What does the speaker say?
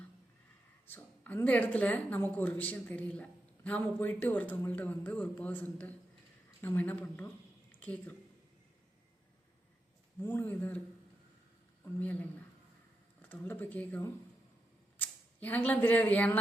So அந்த இடத்துல நமக்கு ஒரு விஷயம் தெரியல, நாம் போயிட்டு ஒருத்தவங்கள்ட்ட வந்து ஒரு பர்சன்ட்ட நம்ம என்ன பண்ணுறோம், கேட்குறோம். மூணு விதம் இருக்குது, உண்மையாக இல்லைங்களா? ஒருத்தவங்கள்ட்ட போய் கேட்குறோம், எனக்கெல்லாம் தெரியாது, என்ன.